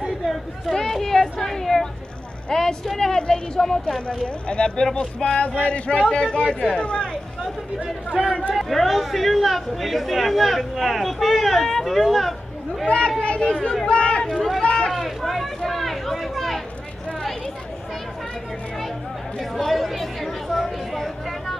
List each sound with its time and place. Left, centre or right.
0.0 s a sound: centre
2.5 s a woman's voice: centre
4.5 s speech: left
5.4 s a sound: left
6.0 s speech: left
8.2 s speech: centre
8.5 s speech: centre
12.8 s speech: left
13.8 s chatter: left
14.9 s speech: centre
19.5 s speech: centre